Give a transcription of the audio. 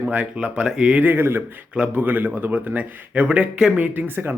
ആയിട്ടുള്ള പല ഏരിയകളിലും ക്ലബ്ബുകളിലും അതുപോലെ തന്നെ എവിടെയൊക്കെ മീറ്റിംഗ്സ്.